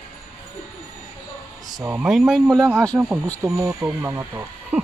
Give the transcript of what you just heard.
So, mine-mine mo lang, Asyong, kung gusto mo tong mga to.